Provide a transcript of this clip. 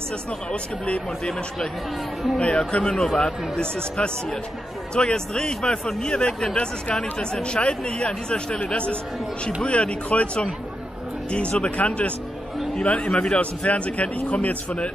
Ist das noch ausgeblieben und dementsprechend, naja, können wir nur warten, bis es passiert. So, jetzt drehe ich mal von mir weg, denn das ist gar nicht das Entscheidende hier an dieser Stelle. Das ist Shibuya, die Kreuzung, die so bekannt ist, die man immer wieder aus dem Fernsehen kennt. Ich komme jetzt von der